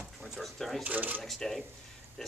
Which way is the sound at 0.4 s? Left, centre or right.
Centre.